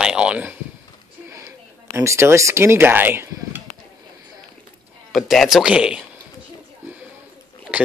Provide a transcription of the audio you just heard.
My own. I'm still a skinny guy, but that's okay.